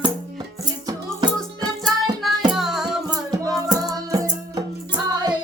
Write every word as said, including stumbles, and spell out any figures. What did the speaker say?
কিছু বুঝতে চায় না আমার বাবা। হায়।